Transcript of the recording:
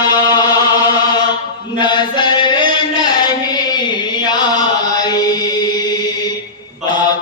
नजर नहीं आई।